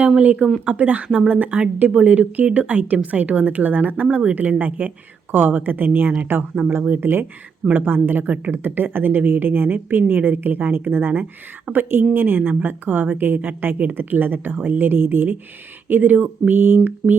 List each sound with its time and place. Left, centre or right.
0.2 s a woman's voice: right